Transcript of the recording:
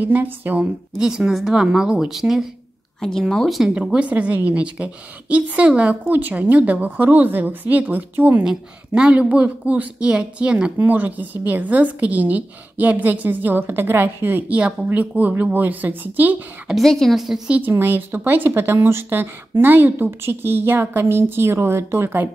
Видно все. Здесь у нас два молочных. Один молочный, другой с розовиночкой. И целая куча нюдовых, розовых, светлых, темных. На любой вкус и оттенок можете себе заскринить. Я обязательно сделаю фотографию и опубликую в любой из соцсетей. Обязательно в соцсети мои вступайте, потому что на ютубчике я комментирую только.